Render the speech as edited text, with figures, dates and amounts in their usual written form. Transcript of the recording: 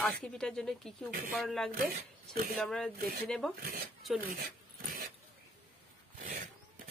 আজকে পিঠার জন্য কি কি উপকরণ লাগবে সেগুলো আমরা দেখে নেব, চলুন।